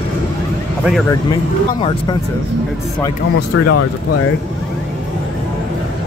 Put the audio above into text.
I think it rigged me. A lot more expensive. It's like almost $3 a play.